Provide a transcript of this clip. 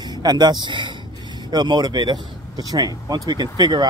And thus, it'll motivate us to train. Once we can figure out.